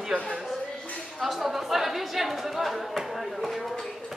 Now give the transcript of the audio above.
Idiotas. Elas estão a dançar. Olha, vi as gêmeas agora.